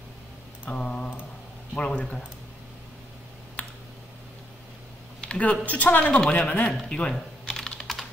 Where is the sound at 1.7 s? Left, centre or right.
Left.